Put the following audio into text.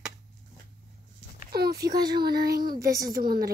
Oh, if you guys are wondering, this is the one that I